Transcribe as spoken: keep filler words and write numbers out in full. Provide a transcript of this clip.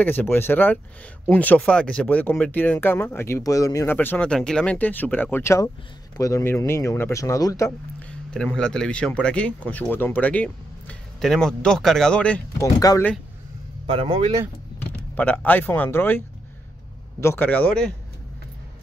Que se puede cerrar, un sofá que se puede convertir en cama. Aquí puede dormir una persona tranquilamente, súper acolchado, puede dormir un niño o una persona adulta. Tenemos la televisión por aquí, con su botón por aquí. Tenemos dos cargadores con cables para móviles, para iPhone, Android, dos cargadores.